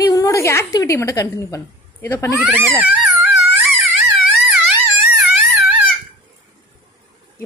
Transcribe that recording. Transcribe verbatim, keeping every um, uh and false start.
நீ உன்னோட ஆக்டிவிட்டி மட்டும் கண்டினியூ பண்ணு. ஏதோ பண்ணிக்கிட்டு இருந்தல.